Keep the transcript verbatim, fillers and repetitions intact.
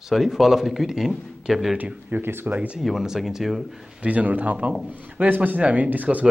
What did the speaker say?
Sorry, fall of liquid in capillary tube. यो केसको लागि चाहिँ यो भन्न सकिन्छ। यो रिजनहरू थाहा पाऊँ र यसपछि चाहिँ हामी डिस्कस।